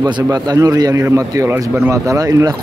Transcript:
Sahabat An-Nur yang dirahmati oleh Allah Subhanahu wa taala, inilah.